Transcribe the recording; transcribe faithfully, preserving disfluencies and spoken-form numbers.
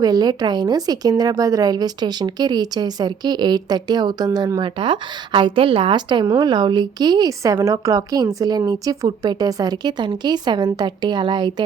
వెళ్ళే train Secunderabad railway స్టేషన్కి reach అయ్యేసరికి ఎయిట్ థర్టీ అవుతుందన్నమాట. అయితే లాస్ట్ టైము లవ్లీకి సెవెన్ ఓ క్లాక్కి ఇన్సులిన్ ఇచ్చి ఫుడ్ పెట్టేసరికి తనకి సెవెన్ థర్టీ అలా అయితే.